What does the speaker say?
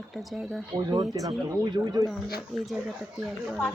একটা জায়গা পেয়েছি, তো আমরা এই জায়গাটাতে একবার।